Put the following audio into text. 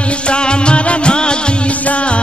सा मारा माजी सा।